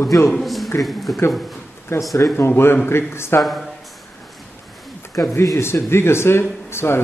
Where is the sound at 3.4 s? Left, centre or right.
Centre.